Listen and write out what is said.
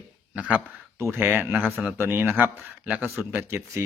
นะครับ ตู้แท้นะครับสำหรับตัวนี้นะครับ แล้วก็ 0874